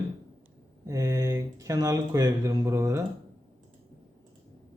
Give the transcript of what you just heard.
Kenarlık koyabilirim buralara.